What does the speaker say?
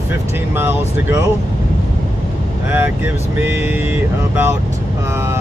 15 miles to go. That gives me about